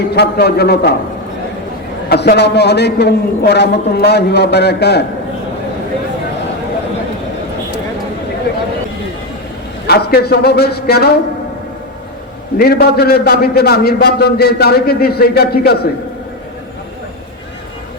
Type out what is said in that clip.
ছাত্র জনতা, আসসালামু আলাইকুম ওয়া রাহমাতুল্লাহি ওয়া বারাকাতুহু। আজকের সমাবেশ কেন? নির্বাচনের দাবিতে না, নির্বাচন যে তারিখে দিচ্ছে এটা ঠিক আছে।